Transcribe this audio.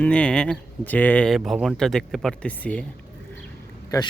সামনে যে ভবনটা দেখতে পারতেছি, এটা।